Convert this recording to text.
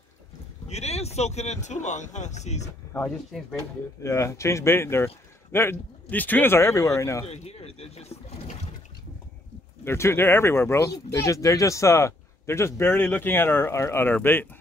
You didn't soak it in too long, huh, Caesar? No, I just changed bait, dude. Yeah, change bait. These tunas are everywhere right now. They're here. They're just. They're everywhere, bro. They're just barely looking at our bait.